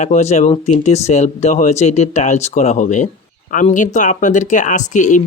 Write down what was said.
হয়েছে এবং তিনটি সেলফ দেওয়া হয়েছে, এটি টাইলস করা হবে। আমি কিন্তু আপনাদেরকে আজকে এই